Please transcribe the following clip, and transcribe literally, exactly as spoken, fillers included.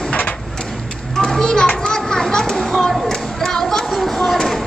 เพราะพี่น้องชาติพันธุ์ก็คือคน เราก็คือคน